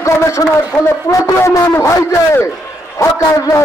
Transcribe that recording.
গবেষণার ফলে প্রতীয়মান হয় যে হকাররা।